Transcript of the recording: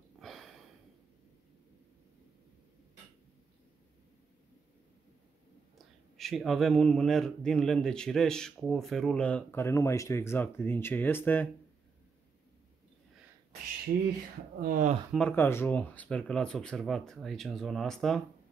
Și avem un mâner din lemn de cireș cu o ferulă care nu mai știu exact din ce este. Și marcajul, sper că l-ați observat aici în zona asta.